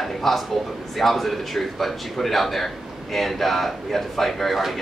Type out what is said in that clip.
Impossible, but it's the opposite of the truth, but she put it out there, and we had to fight very hard against.